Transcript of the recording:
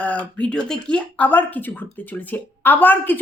ভিডিওতে কি আবার কিছু ঘটতে চলেছে, আবার কিছু।